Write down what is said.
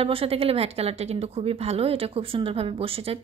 বসাতে গেলে ভ্যাট কালারটা কিন্তু খুবই ভালো, এটা খুব সুন্দরভাবে বসে যায়।